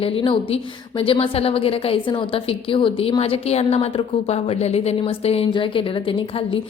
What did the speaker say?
नव्हती, म्हणजे मसाला वगैरे काहीच नव्हता, फिक्की होती. माझ्या कियांना मात्र खूप आवडलेली, त्यांनी मस्त एन्जॉय केलेलं, त्यांनी खाल्ली.